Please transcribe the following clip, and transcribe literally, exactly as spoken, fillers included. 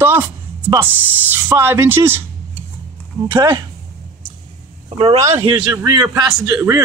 Off, it's about five inches. Okay. Coming around, here's your rear passenger, rear.